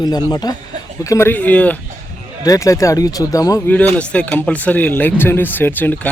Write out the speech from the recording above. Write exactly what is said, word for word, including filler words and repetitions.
అనమాట. ఓకే, మరి ఈ రేట్లు అయితే అడిగి చూద్దాము. వీడియో నచ్చితే కంపల్సరీ లైక్ చేయండి, షేర్ చేయండి.